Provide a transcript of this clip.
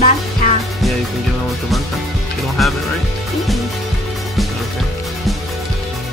Banta. Yeah, you can give that one to Banta. You don't have it, right? Mm-mm. Okay.